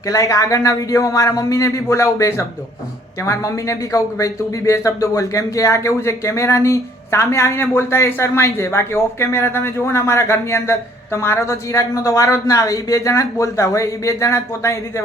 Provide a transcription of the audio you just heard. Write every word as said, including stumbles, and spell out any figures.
કે લાઈક આગળના વિડીયોમાં મારા મમ્મીને બી બોલાવું બે શબ્દો, કે મારા મમ્મીને બી કહું કે ભાઈ, તું બી બે શબ્દો બોલ. કેમ કે આ કેવું છે, કેમેરાની સામે આવીને બોલતા એ શરમાય છે. બાકી ઓફ કેમેરા તમે જુઓ ને અમારા ઘરની અંદર, તો મારો તો ચિરાગનો તો વારો જ ના આવે. એ બે જણા જ બોલતા હોય, એ બે જણા જ પોતાની રીતે.